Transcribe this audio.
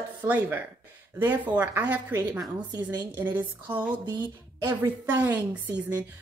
Flavor. Therefore, I have created my own seasoning, and it is called the Everythang seasoning.